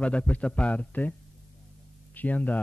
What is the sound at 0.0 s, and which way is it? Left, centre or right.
Speech, centre.